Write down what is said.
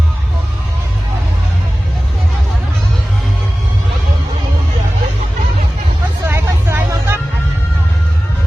คนสวย คนสวย มองกล้อง